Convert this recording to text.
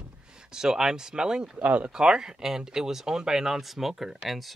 So I'm smelling the car, and it was owned by a non-smoker. And so